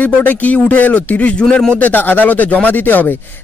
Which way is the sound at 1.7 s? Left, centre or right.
Left.